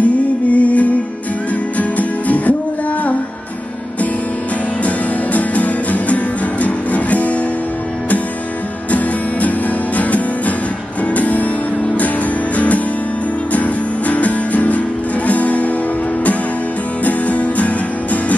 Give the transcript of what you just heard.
Ikaw lang.